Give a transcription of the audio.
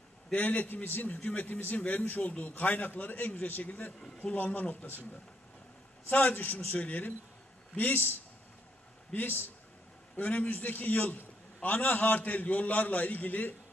Devletimizin, hükümetimizin vermiş olduğu kaynakları en güzel şekilde kullanma noktasında. Sadece şunu söyleyelim. Biz önümüzdeki yıl ana hartel yollarla ilgili.